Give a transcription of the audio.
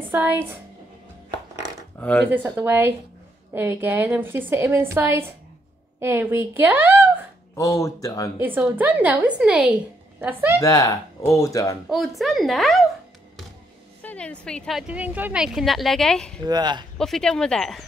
Inside. Move this up the way. There we go. Then we just sit him inside. There we go. All done. It's all done now, isn't he? That's it. There, all done. All done now. So then, sweetheart, did you enjoy making that Lego? Yeah. What have you done with it?